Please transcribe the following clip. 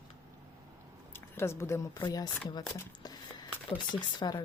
Зараз будемо прояснювати по всіх сферах.